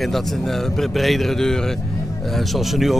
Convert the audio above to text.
En dat zijn bredere deuren, zoals ze nu ook.